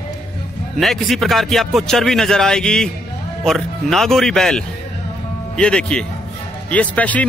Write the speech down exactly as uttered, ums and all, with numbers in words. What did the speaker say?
न किसी प्रकार की आपको चर्बी नजर आएगी। और नागौरी बैल ये देखिए, ये स्पेशली।